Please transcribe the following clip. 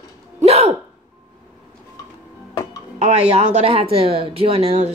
No! Alright, y'all, I'm gonna have to join another